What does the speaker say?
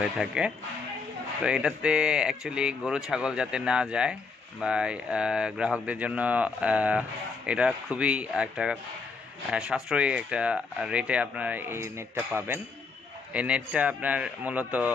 হয়ে থাকে। তো এটাতে অ্যাকচুয়ালি গরু ছাগল যাতে না যায় বা গ্রাহকদের জন্য এটা খুবই একটা সাশ্রয়ী একটা রেটে আপনারা এই নেটটা পাবেন। এই নেটটা আপনার মূলত।